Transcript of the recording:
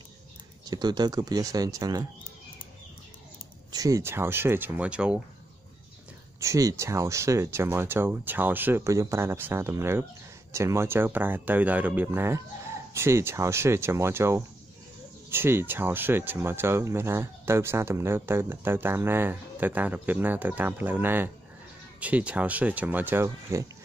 ជាទូទៅគឺយើងសេអញ្ចឹងណា。去超市怎么走？去超市怎么走？超市 ពួកយើងប្រែថាផ្សារទំនើប怎么走ប្រែទៅដោយរបៀបណា？去超市怎么走？去超市怎么走មានថាទៅផ្សារទំនើបទៅតាមណាទៅតាមរបៀបណាទៅតាមផ្លូវណា？去超市怎么走？ OK。